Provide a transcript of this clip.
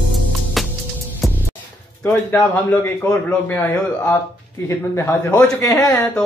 तो जनाब हम लोग एक और व्लॉग में आए हो, आपकी खिदमत में हाजिर हो चुके हैं। तो।